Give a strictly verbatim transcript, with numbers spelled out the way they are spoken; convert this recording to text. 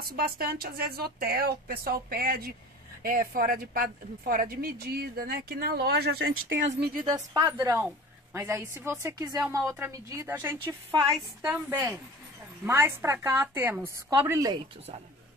Bastante, às vezes, hotel, o pessoal pede é, fora de, fora de medida, né? Que na loja a gente tem as medidas padrão. Mas aí, se você quiser uma outra medida, a gente faz também. Mais pra cá temos cobre-leitos, olha.